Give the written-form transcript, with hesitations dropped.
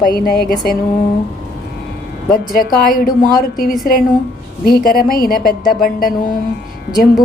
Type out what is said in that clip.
పైన ఎగసెను. వజ్రకాయుడు మారుతి విసిరెను భీకరమైన పెద్ద బండను. జంబు.